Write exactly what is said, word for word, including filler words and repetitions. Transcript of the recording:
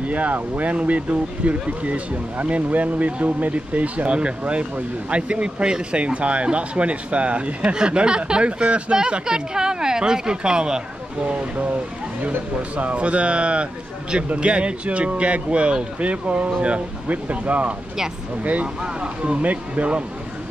Yeah, when we do purification, I mean when we do meditation, Okay. we pray for you. I think we pray at the same time. That's when it's fair. Yeah. No, no first, no second. Both good karma. like- Both good karma. For the universal. For the Jegeg, nature, Jegeg world. People Yeah. with the God. Yes. Okay, to make balance.